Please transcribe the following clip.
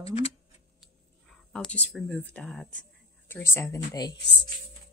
I'll just remove that after 7 days.